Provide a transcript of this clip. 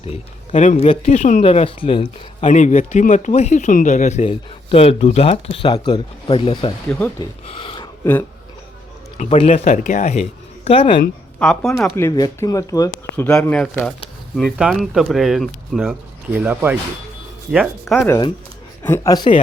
कारण व्यक्ती सुंदर असले आणि व्यक्तिमत्वही सुंदर असेल तर दुधात साखर पडल्यासारखे होते, पडल्यासारखे आहे. कारण आपण आपले व्यक्तिमत्व सुधारण्याचा नितांत प्रयत्न केला पाहिजे. या कारण असे.